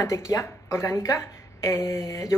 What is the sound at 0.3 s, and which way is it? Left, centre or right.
A woman's voice, left.